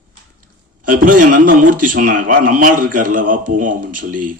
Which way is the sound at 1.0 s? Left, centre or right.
Right.